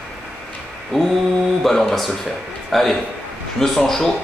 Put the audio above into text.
Ouh, bah là on va se le faire. Allez, je me sens chaud.